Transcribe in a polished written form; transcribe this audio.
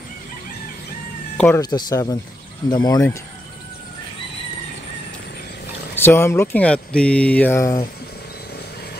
6:45 in the morning. So I'm looking at the